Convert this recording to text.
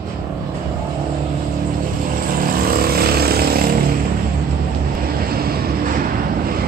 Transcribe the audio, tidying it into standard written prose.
(no speech)